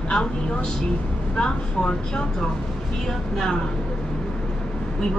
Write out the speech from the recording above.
Aoniyoshi, bound for Kyoto via Nara. We will